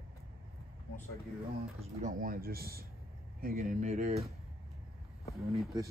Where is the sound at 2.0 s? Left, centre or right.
Right.